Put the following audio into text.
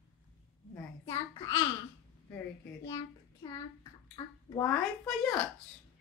Nice. Very good. Y for yacht.